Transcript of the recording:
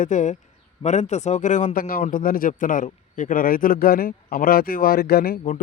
అయితే మరింత సౌకర్యవంతంగా ఉంటుందని చెప్తున్నారు. ఇక్కడ రైతులకు కానీ, అమరావతి వారికి కానీ, గుంటూరు.